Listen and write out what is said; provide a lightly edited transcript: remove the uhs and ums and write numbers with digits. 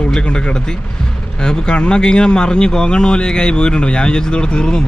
ഉള്ളിൽ കൊണ്ടൊക്കെ കിടത്തി. അപ്പോൾ കണ്ണൊക്കെ ഇങ്ങനെ മറിഞ്ഞ് കോങ്കണ്ണ പോലെയൊക്കെ ആയി പോയിട്ടുണ്ട്. ഞാൻ വിചാരിച്ചതോടെ തീർന്നു.